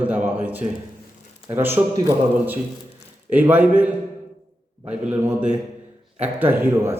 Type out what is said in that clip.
দেওয়া হয়েছে। একটা সত্যি কথা বলছি, এই বাইবেলের মধ্যে একটা হিরো আছে।